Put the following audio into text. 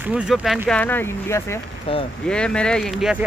Shoes जो पहन के आया ना इंडिया से, ये मेरे इंडिया से।